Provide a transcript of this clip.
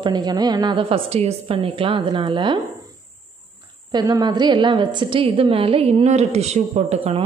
பண்ணிக்கணும். ஏன்னா அதை ஃபஸ்ட்டு யூஸ் பண்ணிக்கலாம். அதனால் இப்போ இந்த மாதிரி எல்லாம் வச்சுட்டு இது மேலே இன்னொரு டிஷ்யூ போட்டுக்கணும்.